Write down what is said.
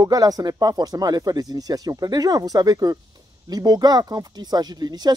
Là, ce n'est pas forcément aller faire des initiations auprès des gens. Vous savez que l'iboga, quand il s'agit de l'initiation,